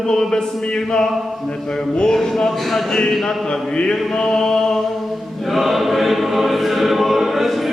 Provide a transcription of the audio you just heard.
Любов безмірна, непереможна, надійна та вірна. Дякуємо.